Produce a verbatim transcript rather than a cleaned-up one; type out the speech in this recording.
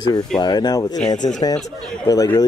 Super fly right now with Hanson's pants, but like really.